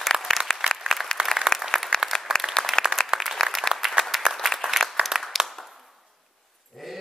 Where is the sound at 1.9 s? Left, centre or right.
Left.